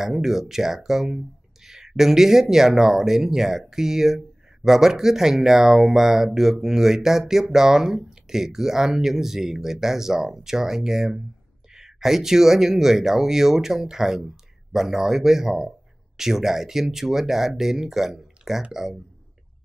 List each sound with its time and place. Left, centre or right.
0.0 s speech: centre